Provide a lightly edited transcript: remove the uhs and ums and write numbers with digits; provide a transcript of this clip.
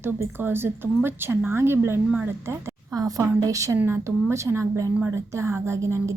Because ತುಂಬ ಚೆನ್ನಾಗಿ blend ಮಾಡುತ್ತೆ. ಫೌಂಡೇಶನ್ನ ತುಂಬ ಚೆನ್ನಾಗಿ ಬ್ಲೆಂಡ್ ಮಾಡುತ್ತೆ. ಹಾಗಾಗಿ ನನಗೆ.